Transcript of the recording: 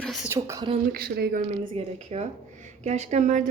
Burası çok karanlık. Şurayı görmeniz gerekiyor. Gerçekten merdiven.